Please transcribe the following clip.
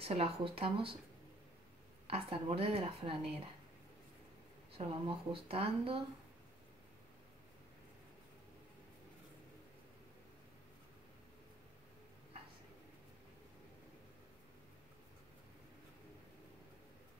Se lo ajustamos hasta el borde de la franela. Se lo vamos ajustando. Así.